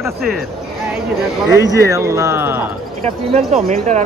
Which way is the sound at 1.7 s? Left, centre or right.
Centre.